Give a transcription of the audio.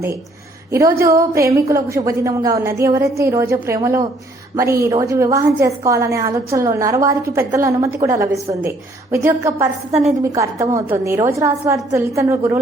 ఈరోజు ప్రేమికులకు శుభదినంగా ఉన్నది. ఎవరైతే ఈరోజు ప్రేమలో మరి ఈ రోజు వివాహం చేసుకోవాలనే ఆలోచనలో ఉన్నారో వారికి పెద్దల అనుమతి కూడా లభిస్తుంది. విద్య యొక్క పరిస్థితి అనేది మీకు అర్థమవుతుంది. ఈ రోజు రాశి వారి తల్లిదండ్రులు గురువుల